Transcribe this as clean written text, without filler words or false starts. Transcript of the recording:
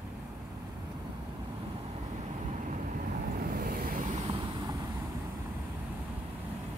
(no speech)